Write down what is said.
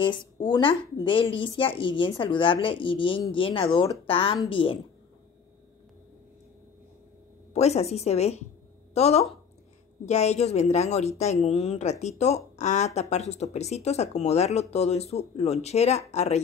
Es una delicia y bien saludable y bien llenador también. Pues así se ve todo. Ya ellos vendrán ahorita en un ratito a tapar sus topercitos, acomodarlo todo en su lonchera, a rellenar.